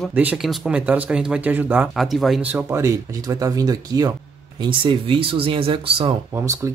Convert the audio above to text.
Deixa aqui nos comentários que a gente vai te ajudar a ativar aí no seu aparelho. A gente vai estar vindo aqui, ó, em serviços em execução. Vamos clicar.